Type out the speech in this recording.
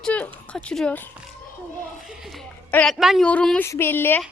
Kaçırıyor. Öğretmen yorulmuş belli.